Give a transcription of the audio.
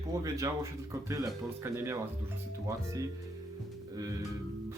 Połowie działo się tylko tyle. Polska nie miała za dużo sytuacji.